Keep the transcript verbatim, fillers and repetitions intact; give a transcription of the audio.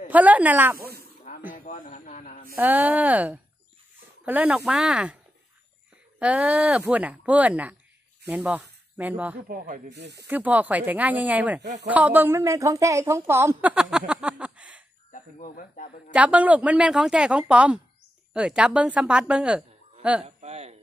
เพนเลิศน่ะล่ะ หาแม่ก่อนหานานา เออเพนเลิศออกมา เออพูดน่ะพูดน่ะ แม่นบ่แม่นบ่ คือพอข่อยดิ คือพอข่อยแต่ง่ายใหญ่ๆพุ่นน่ะขอเบิ่งมันแม่นของแท้ของปลอม จับขึ้นงวงเบิ่งจับเบิ่ง จับเบิ่งลูกมันแม่นของแท้ของปลอม เออจับเบิ่งสัมผัสเบิ่งเออเออ ไป